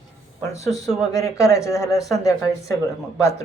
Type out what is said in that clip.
पण सुसू वगैरे करायचं झालं संध्याकाळी सगळं मग बाथरूम.